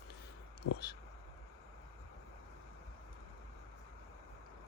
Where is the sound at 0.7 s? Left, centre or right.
Left.